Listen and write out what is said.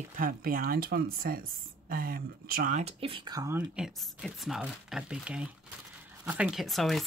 Paper behind once it's dried. If you can't, it's not a biggie. I think it's always